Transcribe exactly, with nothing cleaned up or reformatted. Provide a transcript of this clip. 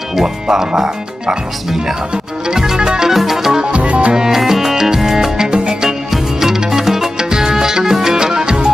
هو الطابع الرسمي لها.